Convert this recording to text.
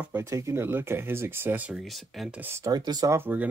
By taking a look at his accessories, and to start this off, we're going